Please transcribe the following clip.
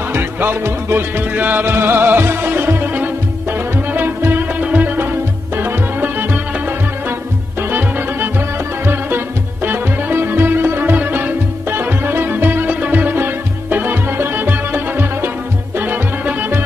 تێکەڵ بوون دۆست و یارە.